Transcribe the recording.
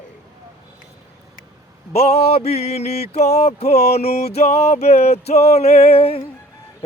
ভাবিনি কখনো যাবে চলে।